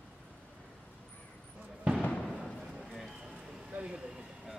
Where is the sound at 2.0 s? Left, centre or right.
Left.